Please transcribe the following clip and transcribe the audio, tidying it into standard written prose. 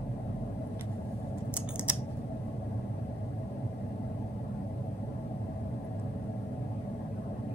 (no speech)